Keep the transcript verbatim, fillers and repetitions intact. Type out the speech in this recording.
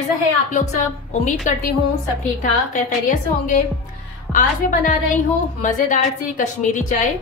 कैसे हैं आप लोग सब? उम्मीद करती हूँ सब ठीक ठाक खैरियत से होंगे। आज मैं बना रही हूँ मज़ेदार सी कश्मीरी चाय।